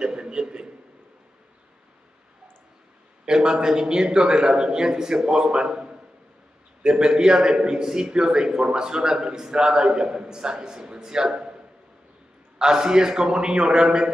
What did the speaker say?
Independiente. El mantenimiento de la niñez, dice Postman, dependía de principios de información administrada y de aprendizaje secuencial. Así es como un niño realmente